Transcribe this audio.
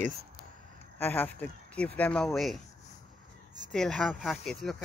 I have to give them away. Still have hackets. Look